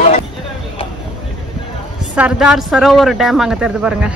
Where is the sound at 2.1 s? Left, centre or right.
Centre.